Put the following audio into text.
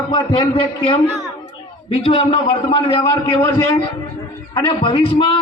થયેલ છે કેમ, બીજું એમનો વર્તમાન વ્યવહાર કેવો છે અને ભવિષ્યમાં.